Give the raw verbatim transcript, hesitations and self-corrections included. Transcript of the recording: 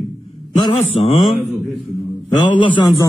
Narahatsan? Hə, Allah sənin can.